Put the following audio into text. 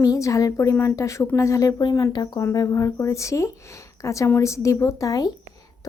আমি ঝালের পরিমাণটা, শুকনা ঝালের পরিমাণটা কম ব্যবহার করেছি, কাঁচামরিচ দিব তাই। তো।